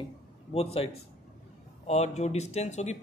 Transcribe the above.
Both sides, और जो distance होगी।